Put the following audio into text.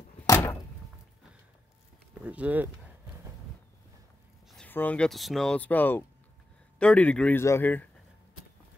Where's it? The front got the snow. It's about 30 degrees out here.